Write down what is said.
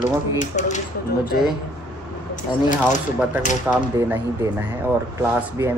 क्योंकि मुझे any how सुबह तक वो काम देना ही देना है और क्लास भी है।